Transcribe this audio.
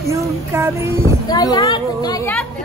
Y un camino. Cállate, cállate.